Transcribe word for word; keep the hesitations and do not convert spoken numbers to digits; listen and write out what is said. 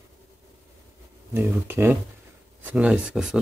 네, 이렇게 슬라이스가 써.